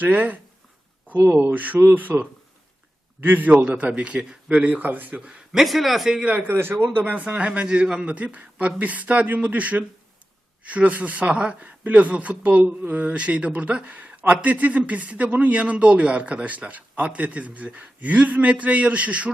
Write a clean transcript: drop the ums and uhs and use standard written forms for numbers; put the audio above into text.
Koşusu. Düz yolda tabii ki. Böyle yukarı yok. Mesela sevgili arkadaşlar, onu da ben sana hemencecik anlatayım. Bak, bir stadyumu düşün. Şurası saha. Biliyorsunuz futbol şeyi de burada. Atletizm pisti de bunun yanında oluyor arkadaşlar. Atletizm pisti. 100 metre yarışı şurada.